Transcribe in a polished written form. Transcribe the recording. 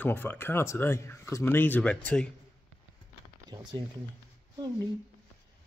Come off that car today, because my knees are red too. Can't see them, can you? Hello, knee.